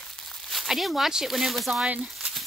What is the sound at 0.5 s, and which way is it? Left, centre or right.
Speech, centre.